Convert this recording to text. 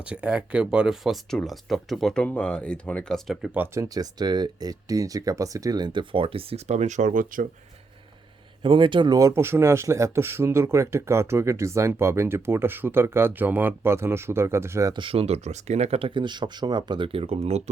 আছে একেবারে first to last, top to bottom এই ধরনের কাজটা আপনি পাচ্ছেন। চেস্টে 80 ইঞ্চি ক্যাপাসিটি, লেন্থে 46 পাবেন সর্বোচ্চ। এবং এটা লোয়ার পোর্শনে আসলে এত সুন্দর করে একটা কাটওয়ার্কের ডিজাইন পাবেন যে পুরোটা সুতার কাজ, জমাট বাঁধানো সুতার কাজের সাথে এত সুন্দর ড্রেস। কেনাকাটা কিন্তু সবসময় আপনাদেরকে এরকম নতুন।